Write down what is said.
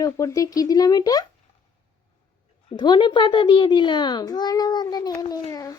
ওপর দিয়ে কি দিলাম? এটা ধনে পাতা দিয়ে দিলাম। ধনে পাতা দিয়ে দিলাম।